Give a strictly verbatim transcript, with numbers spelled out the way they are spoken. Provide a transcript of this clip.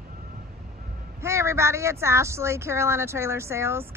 Hey everybody, it's Ashley, Carolina Trailer Sales.